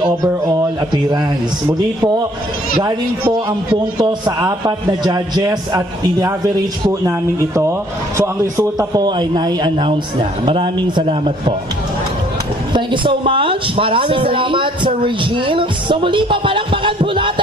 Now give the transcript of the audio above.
Overall appearance. Muli po, galing po ang punto sa apat na judges at in-average po namin ito. So ang resulta po ay nai-announce na. Maraming salamat po. Thank you so much. Maraming Sir salamat, Sir Regine. So muli pa, palakpakan po natin.